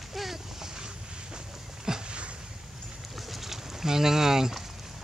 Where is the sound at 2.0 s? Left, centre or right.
Right.